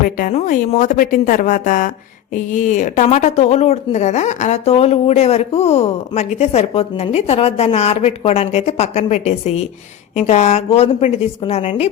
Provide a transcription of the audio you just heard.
పెట్టాను. ఈ మూత పెట్టిన తర్వాత ఈ టమాటా తోలు ఊడుతుంది కదా, అలా తోలు ఊడే వరకు మగ్గితే సరిపోతుందండి. తర్వాత దాన్ని ఆరబెట్టుకోవడానికి అయితే పక్కన పెట్టేసి ఇంకా గోధుమ పిండి తీసుకున్నానండి.